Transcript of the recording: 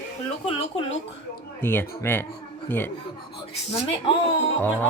คุณลุกคุณลุกคุณลุก นี่ไงแม่ เนี่ย มันไม่ออก อ๋อ